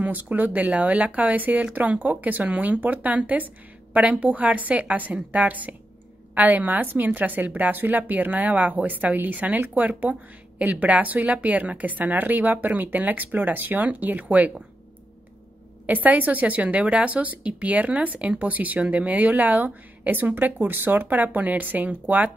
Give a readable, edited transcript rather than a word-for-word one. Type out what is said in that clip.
Músculos del lado de la cabeza y del tronco que son muy importantes para empujarse a sentarse. Además, mientras el brazo y la pierna de abajo estabilizan el cuerpo, el brazo y la pierna que están arriba permiten la exploración y el juego. Esta disociación de brazos y piernas en posición de medio lado es un precursor para ponerse en cuatro.